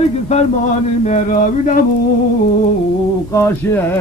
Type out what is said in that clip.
Fermanî mêra wî nebû qarşî.